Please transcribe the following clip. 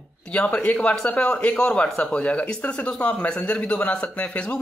तो यहाँ पर एक व्हाट्सएप है और एक और व्हाट्सएप हो जाएगा। इस तरह से दोस्तों आप मैसेंजर भी दो बना सकते हैं, फेसबुक।